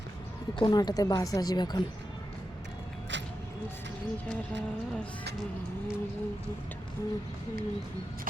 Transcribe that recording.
কোনাটাতে বাস আসবে এখন।